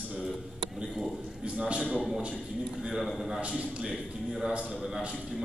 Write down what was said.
Bom rekel, iz našega območja, ki ni pridelana v naših tleh, ki ni rasla v naših.